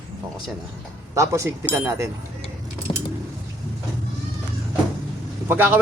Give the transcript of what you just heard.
Focus yan ha. Tapos higpitan natin. Pagkaka